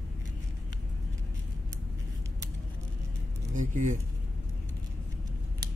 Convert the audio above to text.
देखिए।